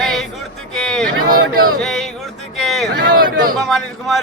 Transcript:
జై గుర్తుకే, జై గుర్తుకే. కుంభం అనిల్ కుమార్.